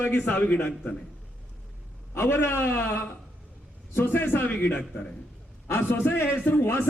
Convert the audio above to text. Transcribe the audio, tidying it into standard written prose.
ಸಾವಿಗೀಡಾಗ್ತಾನೆ. ಅವರ ಸೊಸೆ ಸಾವಿಗೀಡಾಗ್ತಾರೆ. ಆ ಸೊಸೆಯ ಹೆಸರು ವಾಸ.